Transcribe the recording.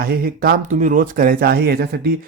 आहे. हे काम तुम्ही रोज करायचं आहे. याच्यासाठी.